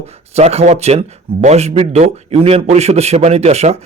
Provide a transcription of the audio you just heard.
চা খাওয়াচ্ছেন বয়সবৃদ্ধ ইউনিয়ন পরিষদের সেবা নিতে আসা।